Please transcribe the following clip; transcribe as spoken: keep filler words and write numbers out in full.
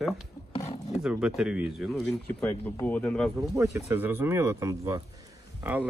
І зробити ревізію. Ну, він, типу, якби був один раз в роботі, це зрозуміло, там два. Але